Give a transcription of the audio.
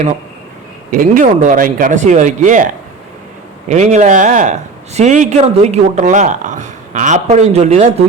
வேணும். எங்கே கொண்டு வராங்க கடைசி வரைக்கும்? இவங்கள சீக்கிரம் தூக்கி விட்டுறலாம் அப்படின்னு சொல்லி தான் தூக்கி.